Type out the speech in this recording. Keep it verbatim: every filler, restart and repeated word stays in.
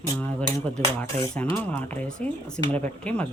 కొద్దిగా వాటర్ వేసాను. వాటర్ వేసి సిమ్లో పెట్టి మగ్గి.